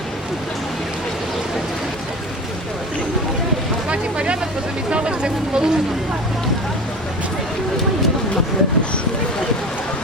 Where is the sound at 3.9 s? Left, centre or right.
Right.